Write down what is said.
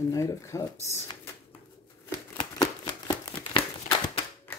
Knight of Cups.